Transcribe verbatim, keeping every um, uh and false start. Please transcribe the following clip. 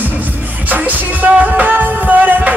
只是无人无人。